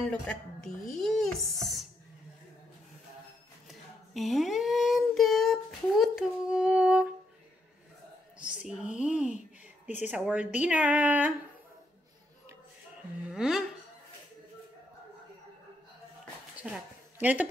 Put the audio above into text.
Look at this. And the puto. See, this is our dinner. Sarap. Ganito.